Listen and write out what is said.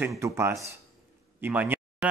En tu paz. Y mañana.